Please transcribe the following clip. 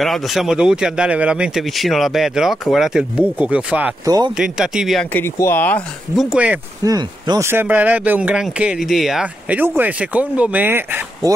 Però siamo dovuti andare veramente vicino alla bedrock, guardate il buco che ho fatto, tentativi anche di qua, dunque non sembrerebbe un granché l'idea, e dunque secondo me